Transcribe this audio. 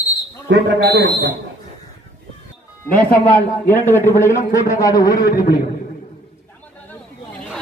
Kootrankadu 1 point. Nesammal 2 வெற்றி புள்ளிகளும் கூற்றங்காடு 1 வெற்றி புள்ளிகளும்.